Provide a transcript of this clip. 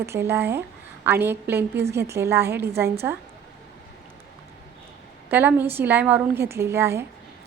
घेतलेला आहे आणि एक प्लेन पीस घेतलेला आहे डिझाईनचा. त्याला मी शिलाई मारून घेतलेली आहे.